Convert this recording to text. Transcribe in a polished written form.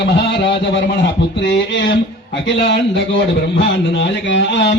మహారాజవర్మణః పుత్రీం అఖిలాండకోటి బ్రహ్మాండ నాయకాం.